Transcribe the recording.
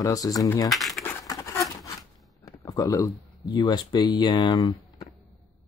What else is in here? I've got a little USB.